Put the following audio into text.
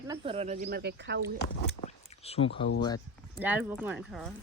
નથી ભરવાનું હજી, મારે કંઈક ખાવું છે. શું ખાવું આજ? દાળ પકવાન ખાવા.